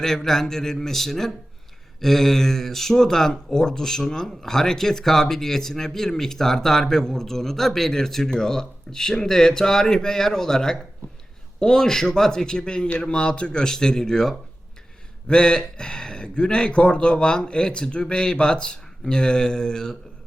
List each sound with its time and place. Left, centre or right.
0.0 s speech: centre